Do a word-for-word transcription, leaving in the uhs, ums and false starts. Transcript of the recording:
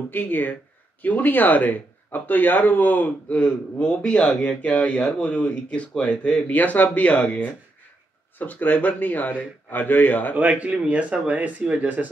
रुक ही गए हैं, क्यों नहीं आ रहे? अब तो यार वो वो भी आ गया क्या यार, वो जो इक्कीस को आए थे मियाँ साहब भी आ गए हैं, सब्सक्राइबर नहीं आ रहे, आ जाओ यार। वो एक्चुअली मियाँ साहब आए इसी वजह से।